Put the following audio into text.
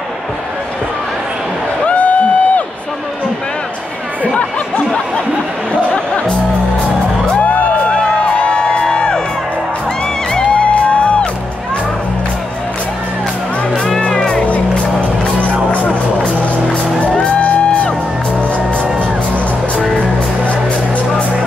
Summer romance.